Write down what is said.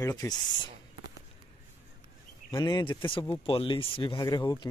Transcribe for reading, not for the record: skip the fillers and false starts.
Head office, ମାନେ ଯେତେ ସବୁ ପୋଲିସ ବିଭାଗରେ ହଉ।